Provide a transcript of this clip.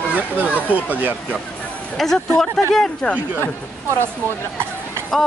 Nem, ez a tortagyertya. Ez a tortagyertya? Igen. Orosz módra.